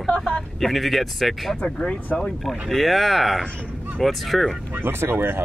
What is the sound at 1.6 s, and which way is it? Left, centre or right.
Speech, centre.